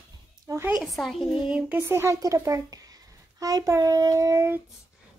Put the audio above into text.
Oh, hi, Asahi. You can say hi to the bird. Hi, birds.